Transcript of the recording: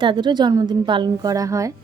তাদেরও জন্মদিন পালন করা হয়।